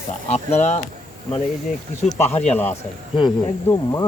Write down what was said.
আপনারা মানে এই যে কিছু পাহাড়িয়ালা আছেন, একদম।